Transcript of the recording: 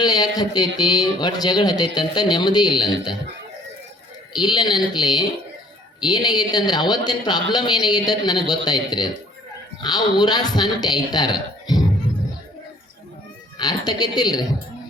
ಯಾಕೆ ಹತ್ತೈತಿ, ಒಟ್ಟು ಜಗಳ ಹತ್ತೈತಿ ಅಂತ ನೆಮ್ಮದಿ ಇಲ್ಲಂತ. ಇಲ್ಲ ನನ್ಕ್ಲೆ ಏನಾಗೈತೆ ಅಂದ್ರೆ ಅವತ್ತಿನ ಪ್ರಾಬ್ಲಮ್ ಏನಾಗೈತೆ ಅಂತ ನನಗೆ ಗೊತ್ತಾಯ್ತ್ರಿ. ಅದು ಆ ಊರಾಗ ಸಂತೆ ಐತಾರ, ಅರ್ಥ ಆಕೈತಿಲ್ರಿ.